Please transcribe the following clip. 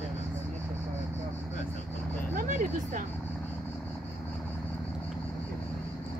Ma Mario dove sta?